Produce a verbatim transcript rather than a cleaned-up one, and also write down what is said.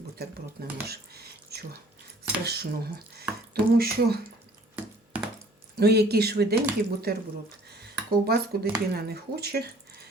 Бутерброд на нож. Чого страшного. Тому що, ну, який швиденький бутерброд. Ковбаску дитина не хоче.